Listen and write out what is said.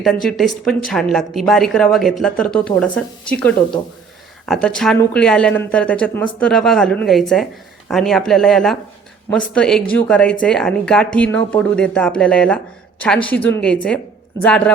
त्यांची टेस्ट पण छान लागती. बारीक रवा घेतला तर तो थोडासा चिकट होतो. आता छान उकळी आल्यानंतर त्याच्यात मस्त रवा घालून घ्यायचा आहे आणि आपल्याला याला मस्त एकजीव करायचं आहे आणि गाठी न पडू देता आपल्याला याला छान शिजून घ्यायचं आहे. जाड रवा.